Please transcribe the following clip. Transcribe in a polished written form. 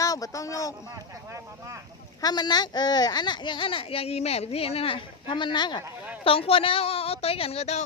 า บ่ต้องยก ถ้ามันหนัก เออ อันน่ะ อย่างอันน่ะ อย่างอี่แม่แบบนี้นั่นน่ะ ถ้ามันหนักอะ สองคนนะ เอาตวยกั๋นก็ได้